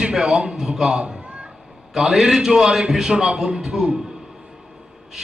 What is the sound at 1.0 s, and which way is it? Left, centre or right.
Cat, right.